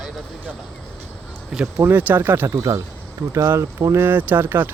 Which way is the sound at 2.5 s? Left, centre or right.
Right.